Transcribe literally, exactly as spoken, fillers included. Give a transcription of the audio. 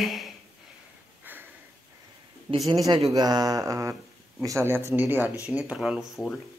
Di sini saya juga uh, bisa lihat sendiri ya, di sini terlalu full.